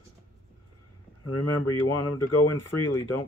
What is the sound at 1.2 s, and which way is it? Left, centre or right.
Speech, left.